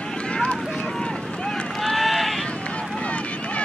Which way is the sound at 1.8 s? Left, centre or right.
Centre.